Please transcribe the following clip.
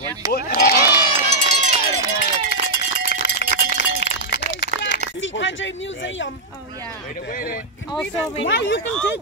Foot. Sea Country Museum. Oh yeah. Also, why you can take.